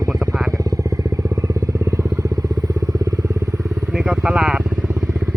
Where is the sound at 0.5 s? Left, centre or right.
Right.